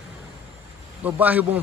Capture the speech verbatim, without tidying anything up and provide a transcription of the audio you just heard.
No bairro Bom